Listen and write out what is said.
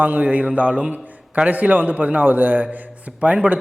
இருந்தாலும் கடைசியில் வந்து பார்த்திங்கன்னா அதை பயன்படுத்த.